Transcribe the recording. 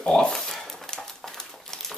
Off.